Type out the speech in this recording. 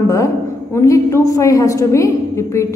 Number only 2 5 has to be repeated.